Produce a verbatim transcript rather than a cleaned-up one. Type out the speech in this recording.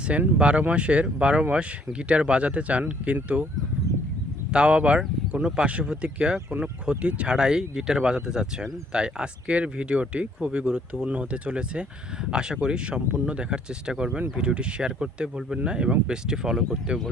বারো মাসের বারো মাস গিটার বাজাতে চান, কিন্তু তাও আবার কোনো পার্শ্ব প্রতিক্রিয়া, কোনো ক্ষতি ছাড়াই গিটার বাজাতে চাচ্ছেন, তাই আজকের ভিডিওটি খুবই গুরুত্বপূর্ণ হতে চলেছে। আশা করি সম্পূর্ণ দেখার চেষ্টা করবেন। ভিডিওটি শেয়ার করতে ভুলবেন না এবং পেজটি ফলো করতে ভুলবেন।